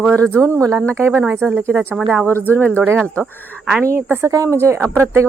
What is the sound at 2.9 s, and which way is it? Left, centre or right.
Speech, centre.